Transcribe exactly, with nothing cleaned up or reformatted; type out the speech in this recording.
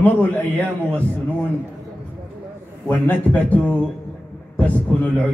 تمر الأيام والسنون والنكبة تسكن العيون.